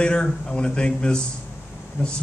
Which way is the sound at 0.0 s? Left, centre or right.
Centre.